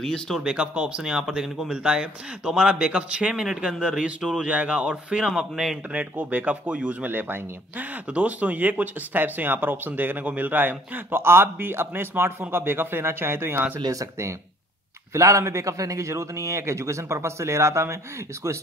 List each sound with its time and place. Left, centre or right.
0.0 s speech: centre
0.4 s speech: centre
5.9 s speech: centre
7.1 s speech: right
13.7 s speech: right
15.1 s a man's voice: right